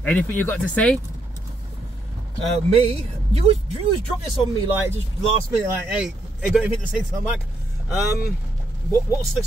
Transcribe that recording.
Anything you got to say? Me? You always drop this on me like just last minute, like, hey, you got anything to say to the mic? What's the